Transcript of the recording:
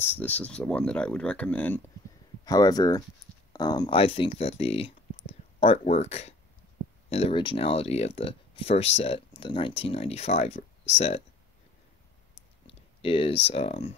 This is the one that I would recommend. However, I think that the artwork and the originality of the first set, the 1995 set, is